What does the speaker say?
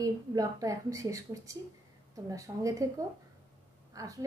এই ব্লগটা এখন শেষ করছি, তোমরা সঙ্গে থেকো। আসলে।